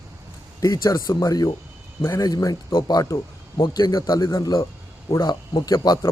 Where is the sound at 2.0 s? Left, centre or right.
Left.